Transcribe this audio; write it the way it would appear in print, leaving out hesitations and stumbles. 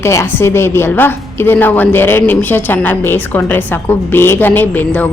ಹಸಿದೆ ಇದೆಯಲ್ವಾ, ಇದನ್ನು ಒಂದೆರಡು ನಿಮಿಷ ಚೆನ್ನಾಗಿ ಬೇಯಿಸ್ಕೊಂಡ್ರೆ ಸಾಕು, ಬೇಗನೆ ಬೆಂದೋಗುತ್ತೆ.